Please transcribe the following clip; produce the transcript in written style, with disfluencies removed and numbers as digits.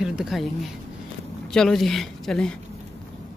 फिर दिखाएंगे। चलो जी, चलें।